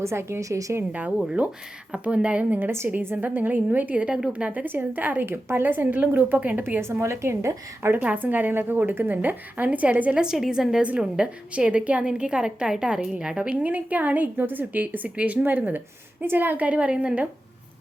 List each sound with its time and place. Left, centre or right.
0.0 s a woman's voice: right
1.4 s a woman's voice: right
2.4 s a woman's voice: right
5.2 s a woman's voice: right
8.0 s a woman's voice: right
10.2 s a woman's voice: centre; by 16.6 s right
16.6 s a woman's voice: right